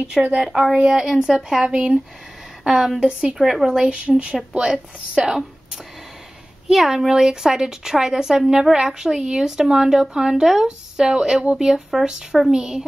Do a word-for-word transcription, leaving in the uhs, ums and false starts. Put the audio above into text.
Teacher that Aria ends up having um, the secret relationship with. So yeah, I'm really excited to try this. I've never actually used a Mondo Pondo, so it will be a first for me.